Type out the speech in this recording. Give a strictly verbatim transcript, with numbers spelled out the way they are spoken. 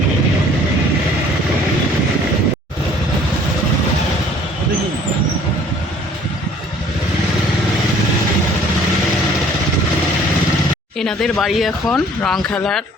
এনাদের বাড়ি এখন রং খেলার।